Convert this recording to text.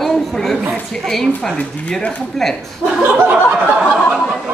Ongeluk heb je een van de dieren geplet.